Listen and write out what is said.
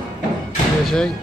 Ese.